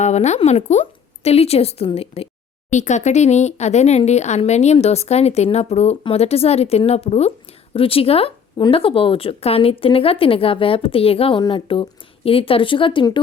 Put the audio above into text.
భావన మనకు తెలియచేస్తుంది. ఈ కకడిని, అదేనండి అర్మేనియం దోసకాయని తిన్నప్పుడు మొదటిసారి తిన్నప్పుడు రుచిగా ఉండకపోవచ్చు, కానీ తినగా తినగా వేప తీయగా ఉన్నట్టు ఇది తరచుగా తింటూ.